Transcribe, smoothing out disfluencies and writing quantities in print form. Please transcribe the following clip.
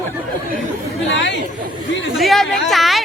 Di ơi, bên trái.